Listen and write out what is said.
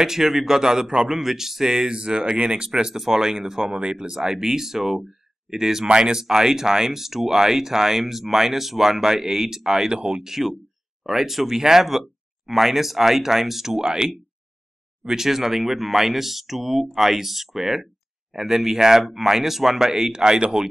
Right here we've got the other problem, which says again express the following in the form of a plus ib. So it is minus I times 2i times minus 1 by 8i the whole cube. Alright, so we have minus I times 2i, which is nothing but minus 2i square, and then we have minus 1 by 8i the whole